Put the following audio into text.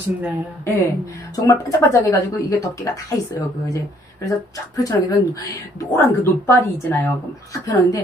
멋있네. 예, 정말 반짝반짝 해가지고 이게 덮개가 다 있어요. 그 이제 그래서 쫙 펼쳐놓으면 노란 그 놋발이 있잖아요. 막 펴놨는데.